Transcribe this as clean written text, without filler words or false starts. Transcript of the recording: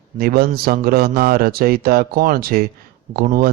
નિબંધ સંગ્રહના રચયિતા કોણ છે? ગુણવંત.